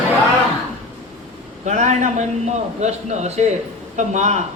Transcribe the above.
ઘણા એના મનમાં પ્રશ્ન હશે કે માં.